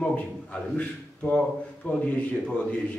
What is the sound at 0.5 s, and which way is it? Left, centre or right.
A man's voice, left.